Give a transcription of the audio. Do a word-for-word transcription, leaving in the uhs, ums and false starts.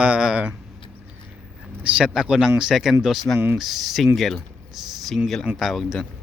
Uh, shot ako ng second dose ng single. Single ang tawag doon.